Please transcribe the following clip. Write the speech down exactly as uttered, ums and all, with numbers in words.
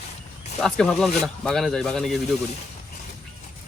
তো আজকে ভাবলাম যে না, বাগানে যাই, বাগানে গিয়ে ভিডিও করি।